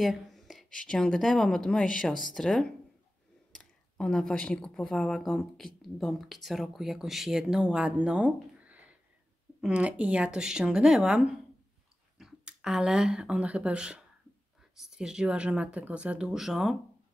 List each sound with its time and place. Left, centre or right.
0.0 s a sound: centre
0.7 s speech: centre
16.3 s speech: centre